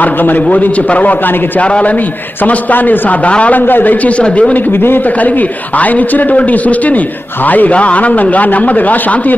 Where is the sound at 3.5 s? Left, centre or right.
Left.